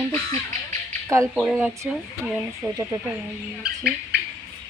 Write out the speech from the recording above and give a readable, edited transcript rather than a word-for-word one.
তো শীতকাল পড়ে গেছে, ওই জন্য সোয়েটার টোয়েটার লাগিয়েছি।